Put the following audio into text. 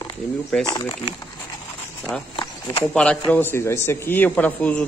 Tem 1000 peças aqui, tá? Vou comparar aqui pra vocês, ó. Esse aqui é o parafuso.